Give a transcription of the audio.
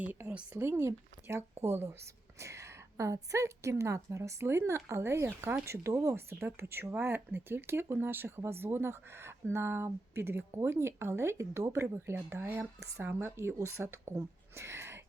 Рослині, як колеус. Це кімнатна рослина, але яка чудово себе почуває не тільки у наших вазонах на підвіконні, але і добре виглядає саме і у садку.